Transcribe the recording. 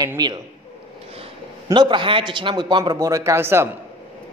Mill។ នៅប្រហែលជាឆ្នាំ1990។